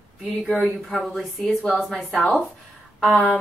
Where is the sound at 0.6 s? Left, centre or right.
Centre.